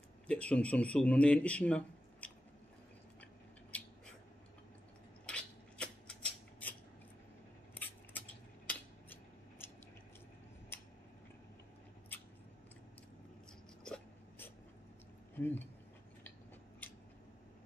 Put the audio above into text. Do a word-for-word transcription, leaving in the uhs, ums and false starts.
Di sun sun suno nin isna. Mm.